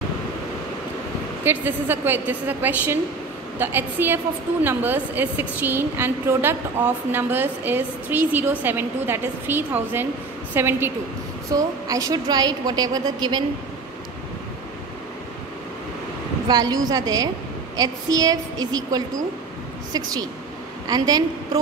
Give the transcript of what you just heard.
Kids, this is a question. The HCF of two numbers is 16 and product of numbers is 3072, that is 3072. So I should write whatever the given values are there. HCF is equal to 16 and then